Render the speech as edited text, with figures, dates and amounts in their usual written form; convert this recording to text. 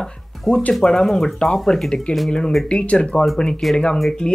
கூச்சப்படாமல் உங்கள் டாப்பர் கிட்ட கேளுங்க, இல்லைன்னு உங்கள் டீச்சர் கால் பண்ணி கேளுங்க. அவங்க.